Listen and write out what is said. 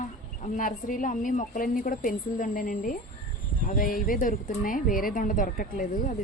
నర్సరీలో అమ్మి మొక్కలన్నీ కూడా పెన్సిల్ దొండేనండి. ఇవే దొరుకుతున్నాయి, వేరే దొండ దొరకట్లేదు. అది.